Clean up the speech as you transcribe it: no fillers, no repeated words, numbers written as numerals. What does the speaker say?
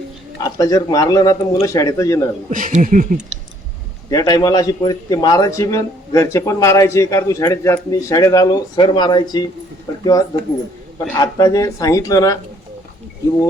आता जर मारलं ना तर मुलं शाळेतच येणार नाही. त्या टायमाला अशी परिस्थिती, मारायची पण, घरचे पण मारायचे, कारण तू शाळेत जात नाही. शाळेत आलो, सर मारायची, पण तेव्हा जपून गेलो. पण आता जे सांगितलं ना की.